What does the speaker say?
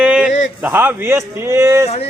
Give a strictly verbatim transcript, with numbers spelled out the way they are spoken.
दहा, वीस, तीस.